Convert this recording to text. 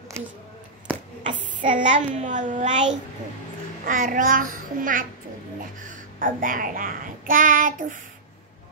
Assalamualaikum warahmatullahi wabarakatuh.